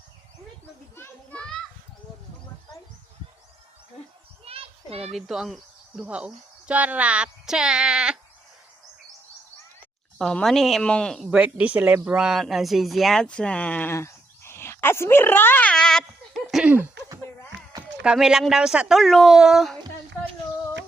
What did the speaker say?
Wala dito ang duha oh. Charat! Cha! Oh, mani imong birthday celebrant na si Ziatsa. Asmirat! Kami lang daw sa tulo.